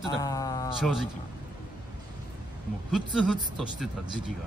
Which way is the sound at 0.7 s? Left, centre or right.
Centre.